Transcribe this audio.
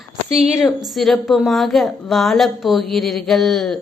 சீரும் சிறப்புமாக வாழப்போகிறீர்கள்.